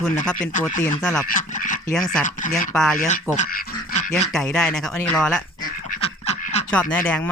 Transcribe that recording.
ทุนนะครับ เป็นโปรตีนสำหรับ เลี้ยงสัตว์เลี้ยงปลาเลี้ยงกบ เลี้ยงไก่ได้นะครับ อันนี้รอละ ชอบเนื้อแดง